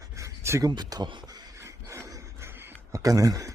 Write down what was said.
지금부터. 아까는.